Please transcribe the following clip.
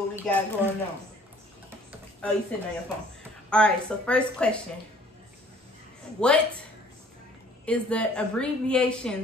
What we got going on? Oh, you sitting on your phone. All right, so first question. What is the abbreviation